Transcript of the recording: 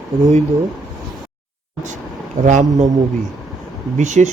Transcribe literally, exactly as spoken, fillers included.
রইল রামনবমী। বিশেষ।